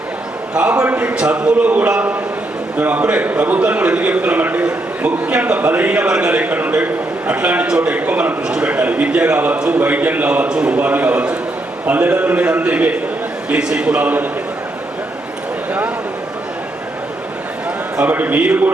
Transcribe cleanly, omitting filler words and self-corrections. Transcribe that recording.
కాబట్టి చదువులో కూడా మేము అప్పుడే ప్రభుత్వాన్ని కూడా ఎందుకు చెప్తున్నామంటే, ముఖ్యంగా బలహీన వర్గాలు ఎక్కడ ఉంటాయి అట్లాంటి చోట ఎక్కువ మనం దృష్టి పెట్టాలి. విద్య కావచ్చు, వైద్యం కావచ్చు, ఉపాధి కావచ్చు. పల్లెలలో ఉండేదంతా ఇవే బీసీ కులాలు. కాబట్టి మీరు కూడా.